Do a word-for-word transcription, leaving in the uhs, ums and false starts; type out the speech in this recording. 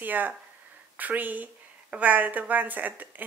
Tree, while the ones at